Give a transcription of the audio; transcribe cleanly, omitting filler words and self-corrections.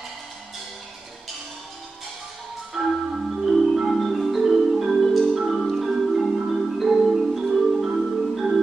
(no speech)